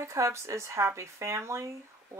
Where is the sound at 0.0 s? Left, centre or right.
Right.